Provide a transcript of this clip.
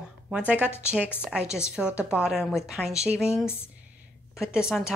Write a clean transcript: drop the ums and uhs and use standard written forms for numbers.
Once I got the chicks, I just filled the bottom with pine shavings, put this on top.